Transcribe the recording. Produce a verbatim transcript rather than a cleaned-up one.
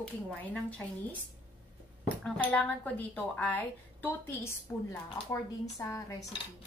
Cooking wine ng Chinese. Ang kailangan ko dito ay two teaspoon lang according sa recipe.